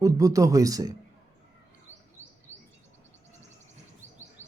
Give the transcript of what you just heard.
উদ্ভূত হয়েছে।